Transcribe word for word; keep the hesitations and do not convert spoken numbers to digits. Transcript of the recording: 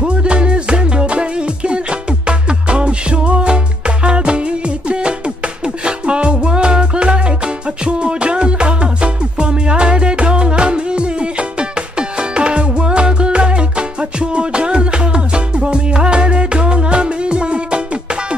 Pudding is in the baking. I'm sure I'll be eating. I work like a Trojan horse from me eye down a mini. I work like a Trojan horse from me eye down a mini.